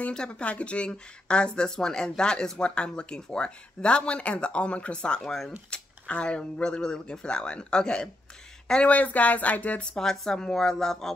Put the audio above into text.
Same type of packaging as this one, and that is what I'm looking for. That one and the almond croissant one. I'm really, really looking for that one. Okay. Anyways, guys, I did spot some more Love All.